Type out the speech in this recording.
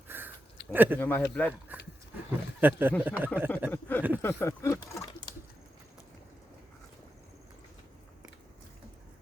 Kung gusto nyo ma-high blood.